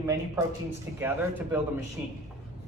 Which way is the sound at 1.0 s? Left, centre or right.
Centre.